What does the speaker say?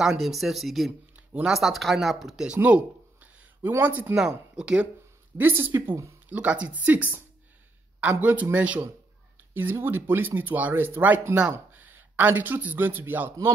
Themselves again. We now start carrying out protest. No, we want it now. Okay, these six people, look at it, six I'm going to mention is the people the police need to arrest right now, and the truth is going to be out.